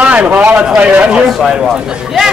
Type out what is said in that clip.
Time, huh? That's why you're out here? Sidewalk.